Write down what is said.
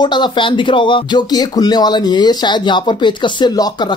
छोटा सा फैन दिख रहा होगा जो कि ये खुलने वाला नहीं है, ये शायद यहाँ पर पेचकस से लॉक कर।